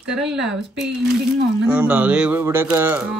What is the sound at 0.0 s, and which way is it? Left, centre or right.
Speech, centre.